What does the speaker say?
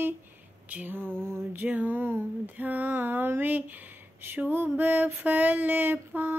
ज्यों ज्यों ध्यावे शुभ फल।